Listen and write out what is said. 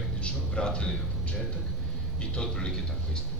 Odlično, vratili na početak i to otprilike tako ispada.